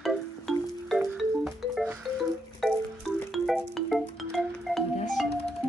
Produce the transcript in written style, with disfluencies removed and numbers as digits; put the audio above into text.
宇陀市。